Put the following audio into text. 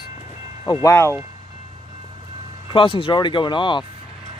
Oh wow. Crossings are already going off.